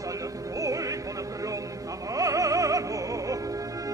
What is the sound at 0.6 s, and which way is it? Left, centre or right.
Music, right.